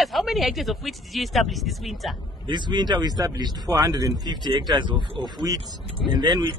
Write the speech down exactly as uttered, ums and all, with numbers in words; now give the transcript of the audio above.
How many hectares of wheat did you establish this winter? This winter we established four hundred fifty hectares of, of wheat, and then we